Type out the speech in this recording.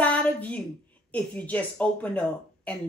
Of you if you just open up and